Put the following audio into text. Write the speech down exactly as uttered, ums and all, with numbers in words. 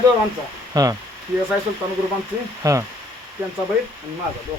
दोघांचा. हां P S I Sultan group आमची, हां त्यांचा बैल आणि माझा.